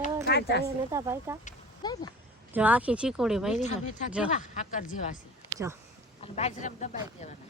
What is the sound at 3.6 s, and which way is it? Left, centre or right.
Speech, left.